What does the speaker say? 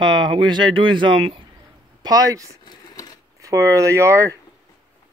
We start doing some pipes for the yard.